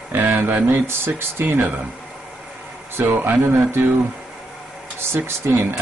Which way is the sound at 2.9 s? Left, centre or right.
Right.